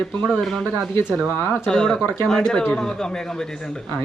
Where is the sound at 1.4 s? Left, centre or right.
Left.